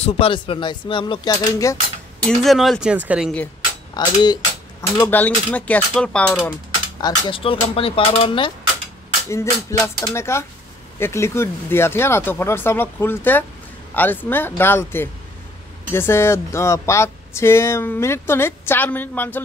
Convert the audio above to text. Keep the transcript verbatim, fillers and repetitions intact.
Super Splendor, इसमें हम लोग क्या करेंगे, engine oil change करेंगे। अभी हम लोग डालेंगे इसमें Castrol power one, और Castrol company power one ने इंजन फ्लश करने का एक लिक्विड दिया, ठीक है ना। तो फटाफट से हम लोग खोलते और इसमें डालते, जैसे पाँच छः मिनट तो नहीं, चार मिनट मान चलो।